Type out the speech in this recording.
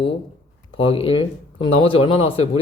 5 더하기 1. 그럼 나머지 얼마 나왔어요?